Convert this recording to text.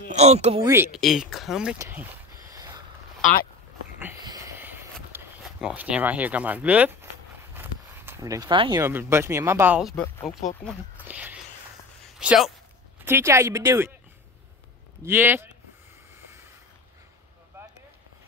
Uncle Rick is coming to town. Alright. I'm gonna stand right here, got my glove. Everything's fine here, but bust me in my balls, but oh fuck well. So, teach how you been doing. Yes.